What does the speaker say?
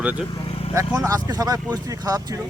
এখন আজকে সকালে পরিস্থিতি খারাপ ছিল।